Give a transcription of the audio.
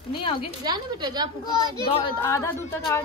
नहीं आओगे? जाना बेटा, जा। आधा दूर तक आ।